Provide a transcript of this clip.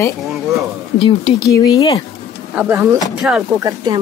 Duty की हुई है, अब हम ख्याल को करते हैं।